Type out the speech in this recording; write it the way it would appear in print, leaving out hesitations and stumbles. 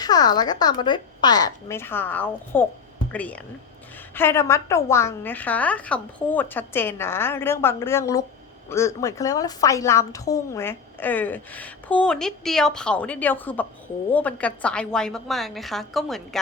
ค่ะ แล้วก็ตามมาด้วย 8 ไม้เท้า 6 เหรียญ ให้ระมัดระวังนะคะคำพูดชัดเจนนะ เรื่องบางเรื่องลุกเหมือนเขาเรียกว่าไฟลามทุ่งไหมเออ พูดนิดเดียวเผานิดเดียวคือแบบโหมันกระจายไวมากๆนะคะ ก็เหมือนกัน